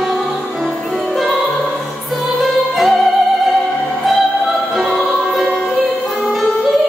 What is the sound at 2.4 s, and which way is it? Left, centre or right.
Opera, centre.